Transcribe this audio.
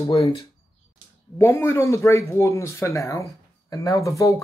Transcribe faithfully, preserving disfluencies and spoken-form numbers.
Wound. One wound on the Grave Wardens for now, and now the Vulcan.